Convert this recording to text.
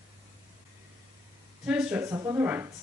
Toe struts off on the right.